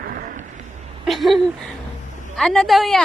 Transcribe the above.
Ano daw yan?